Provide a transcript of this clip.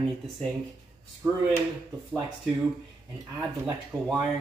Underneath the sink, screw in the FlexTube and add the electrical wiring.